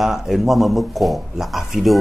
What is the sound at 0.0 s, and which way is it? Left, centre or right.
A man's voice, centre.